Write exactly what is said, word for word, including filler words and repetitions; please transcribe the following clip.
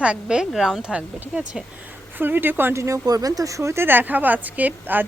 থাকবে, গ্রাউন্ড থাকবে, ঠিক আছে? Full video continue করবেন। তো শুরুতে দেখাবো আজকে।